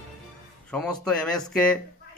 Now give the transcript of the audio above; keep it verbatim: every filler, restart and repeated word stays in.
সমস্ত এমএসকে।